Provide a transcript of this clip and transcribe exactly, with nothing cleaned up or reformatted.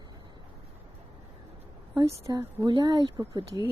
Ось так, гуляють по подвір'ю.